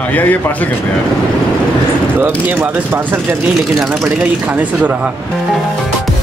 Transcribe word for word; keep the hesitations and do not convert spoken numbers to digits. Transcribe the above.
यार ये पार्सल कर दे यार। तो अब ये वापस पार्सल करके ही लेके जाना पड़ेगा, ये खाने से तो रहा।